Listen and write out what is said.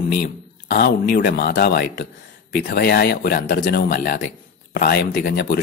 ഉണ്ണിയും ആ ഉണ്ണിയുടെ മാതാവായിട്ട് വിധവയായ ഒരു അന്തർജനവുമല്ലാതെ പ്രായം തികഞ്ഞ.